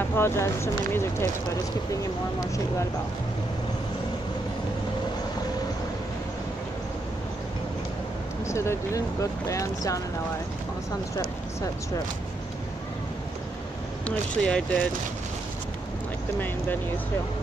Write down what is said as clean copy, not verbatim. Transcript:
I apologize for so many music takes, but I just keep thinking more and more shit you lied about. I said I didn't book bands down in LA on the Sunset Strip. Actually, I did. Like the main venues too.